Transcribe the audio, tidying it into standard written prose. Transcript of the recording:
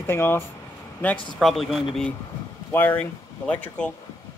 Everything off. Next is probably going to be wiring, electrical.